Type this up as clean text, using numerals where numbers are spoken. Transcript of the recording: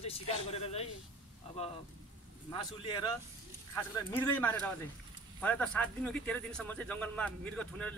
चाहिँ शिकार गरेर चाहिँ अब मासु लिएर खास गरेर मृगै मारेर अझै पहिला त 7 दिन हो कि 13 दिनसम्म चाहिँ जङ्गलमा मृग थुनेर।